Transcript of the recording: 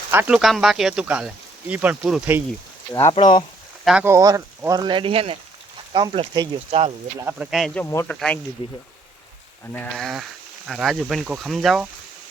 આટલું કામ બાકી હતું કાલે, એ પણ પૂરું થઈ ગયું. એટલે આપણો ટાંકો ઓલરેડી છે ને કમ્પ્લીટ થઈ ગયો ચાલુ. એટલે આપણે કાંઈ જો મોટર ટાંકી દીધી છે. અને આ રાજુભાઈને કોઈક સમજાવો.